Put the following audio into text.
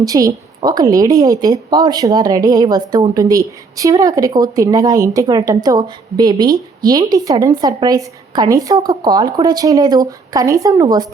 నుంచి ఒక లేడీ అయితే పౌరుషుగా రెడీ అయి వస్తూ ఉంటుంది. చివరాఖరికి తిన్నగా ఇంటికి వెళ్ళటంతో, బేబీ ఏంటి సడన్ సర్ప్రైజ్, కనీసం ఒక కాల్ కూడా చేయలేదు, కనీసం నువ్వు వస్తా.